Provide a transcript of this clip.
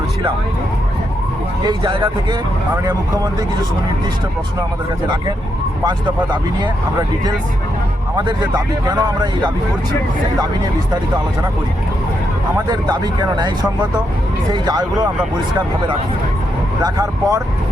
ছিলাম। এই জায়গা থেকে মাননীয় মুখ্যমন্ত্রী কিছু সুনির্দিষ্ট প্রশ্ন আমাদের কাছে রাখেন। 5 দফা দাবি নিয়ে আমরা ডিটেলস আমাদের যে দাবি, কেন আমরা এই দাবি করছি, সেই দাবি নিয়ে বিস্তারিত আলোচনা করি। আমাদের দাবি কেন ন্যায়সঙ্গত, সেই জায়গাগুলো আমরা পরিষ্কারভাবে রাখি। রাখার পর।